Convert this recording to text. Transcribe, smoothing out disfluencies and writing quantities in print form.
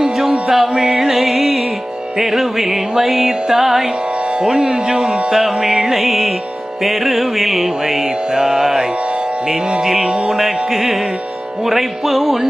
கொஞ்சும் தமிழை தெருவில் வைத்தாய், கொஞ்சும் தமிழை தெருவில் வைத்தாய், நெஞ்சில் உனக்கு உரைப்பு.